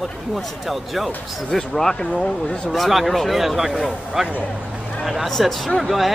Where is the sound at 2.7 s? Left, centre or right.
Centre.